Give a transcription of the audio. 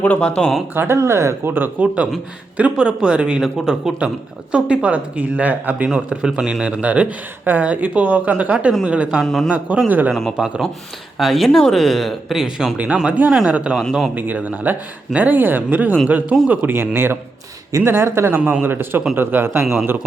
கூட பார்த்தோம், கடலில் கூடுற கூட்டம், திற்பரப்பு அருவியில் கூடுற கூட்டம் தொட்டி பாலத்துக்கு இல்லை அப்படின்னு ஒருத்தர் ஃபீல் பண்ணின்னு இருந்தார். இப்போது அந்த காட்டெருமைகளை தாண்டோன்னா குரங்குகளை நம்ம பார்க்குறோம். என்ன ஒரு பெரிய விஷயம் அப்படின்னா, மத்தியான நேரத்தில் வந்தோம் அப்படிங்கிறதுனால நிறைய மிருகங்கள் தூங்கக்கூடிய நேரம். இந்த நேரத்தில் நம்ம அவங்கள டிஸ்டர்ப் பண்ணுறதுக்காக தான் இங்கே வந்திருக்கோம்.